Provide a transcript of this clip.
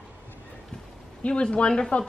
You was wonderful.